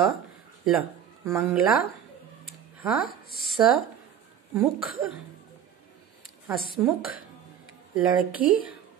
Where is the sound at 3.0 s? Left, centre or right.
Left.